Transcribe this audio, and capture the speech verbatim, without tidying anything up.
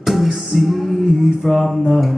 Do we see from the